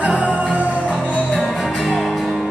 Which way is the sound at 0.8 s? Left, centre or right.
Left.